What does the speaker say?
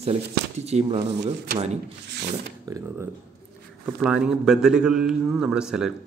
Select ചെയ്യുമ്പോഴാണ് നമുക്ക് planning അവിടെ വരുന്നത്. ഇപ്പോൾ പ്ലാനിങ് ബദലുകളിൽ നിന്ന് നമ്മൾ സെലക്ട്.